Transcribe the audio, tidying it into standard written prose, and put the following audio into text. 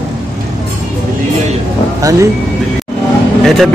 ہاں جی، ایتھے۔